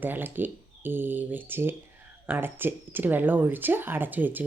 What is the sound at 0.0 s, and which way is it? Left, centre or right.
A woman's voice, right.